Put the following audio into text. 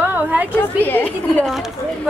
Herkes bir bir gidiyor.